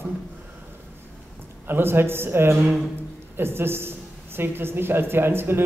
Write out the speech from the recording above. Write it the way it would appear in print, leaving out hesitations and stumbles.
Andererseits sehe ich das nicht als die einzige Lösung.